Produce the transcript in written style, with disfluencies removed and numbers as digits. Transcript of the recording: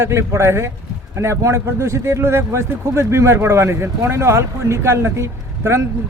તકલીફ પડે છે અને આ પાણી પ્રદૂષિત એટલું છે કે વસ્તી ખૂબ જ બીમાર પડવાની છે. પાણીનો હાલ કોઈ નિકાલ નથી. 3